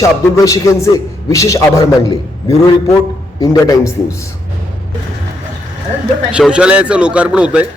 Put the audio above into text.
अब्दुलभाई शेख यांचे विशेष आभार मानले. Bureau report, India Times News. शौचालयाचं लोकार्पण होत आहे.